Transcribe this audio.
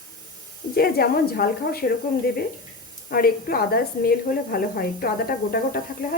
যে যেমন ঝাল খাও সেরকম দেবে। আর একটু আদার স্মেল হলে ভালো হয়, একটু আদাটা গোটা গোটা থাকলে হয়।